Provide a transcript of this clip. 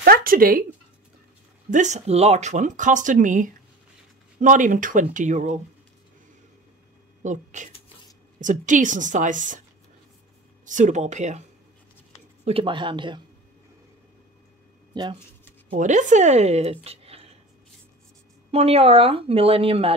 But today, this large one costed me not even 20 euro. Look, it's a decent size pseudobulb here. Look at my hand here. Yeah. What is it? Monnierara Millennium